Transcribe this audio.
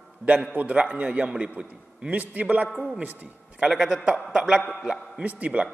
Dan kudratnya yang meliputi. Mesti berlaku, mesti. Kalau kata tak berlaku, lah, mesti berlaku.